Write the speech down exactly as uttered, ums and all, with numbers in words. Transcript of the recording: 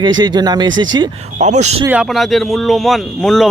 সেই জন্য আমি এসেছি। অবশ্যই আপনাদের মূল্যমান মূল্য।